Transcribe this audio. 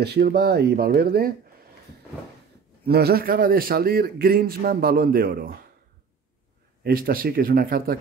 Silva y Valverde. Nos acaba de salir Griezmann Balón de Oro. Esta sí que es una carta.